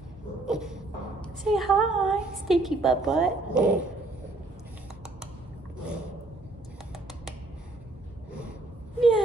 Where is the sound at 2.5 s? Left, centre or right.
Centre.